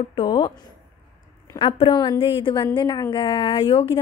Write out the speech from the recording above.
Photo. அப்புறம் வந்து இது வந்து நாங்கள் யோகிதா.